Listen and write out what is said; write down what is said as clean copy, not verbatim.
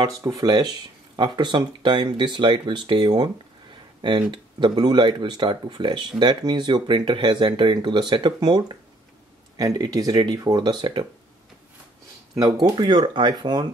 Starts to flash. After some time this light will stay on and the blue light will start to flash. That means your printer has entered into the setup mode and it is ready for the setup. Now go to your iPhone.